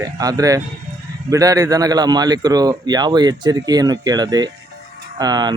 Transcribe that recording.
ಆದರೆ ಬಿಡಾಡಿ ದನಗಳ ಮಾಲೀಕರು ಯಾವ ಎಚ್ಚರಿಕೆಯನ್ನು ಕೇಳದೆ.